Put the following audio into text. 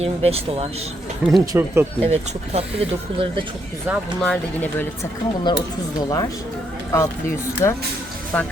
25 dolar. Çok tatlı. Evet, çok tatlı ve dokuları da çok güzel. Bunlar da yine böyle takım. Bunlar 30 dolar. Altlı üstlü. Bak.